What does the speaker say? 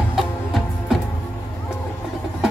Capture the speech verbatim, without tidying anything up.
(no speech)